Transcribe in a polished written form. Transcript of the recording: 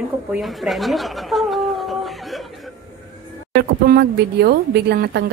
Ko po yung premyo ko. After ko po mag-video, biglang natanggal.